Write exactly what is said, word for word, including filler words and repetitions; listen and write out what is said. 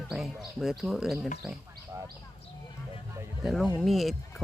ไป เบอร์โทรเอิ้นกันไป แต่ลงมี